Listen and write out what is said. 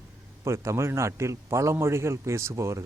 இப்போ தமிழ்நாட்டில் பல மொழிகள் பேசுபவர்கள்.